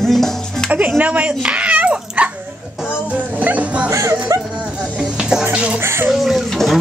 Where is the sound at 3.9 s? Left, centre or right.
Right.